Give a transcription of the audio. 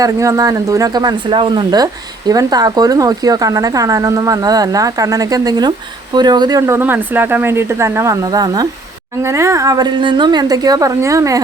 ഇറങ്ങി വന്ന അനന്തുവിനൊക്കെ മനസ്സിലാവുന്നുണ്ട്, ഇവൻ താക്കോല് നോക്കിയോ കണ്ണനെ കാണാനൊന്നും വന്നതല്ല, കണ്ണനൊക്കെ എന്തെങ്കിലും പുരോഗതി ഉണ്ടോ എന്ന് മനസ്സിലാക്കാൻ വേണ്ടിയിട്ട് തന്നെ വന്നതാണ്. അങ്ങനെ അവരിൽ നിന്നും എന്തൊക്കെയോ പറഞ്ഞ്.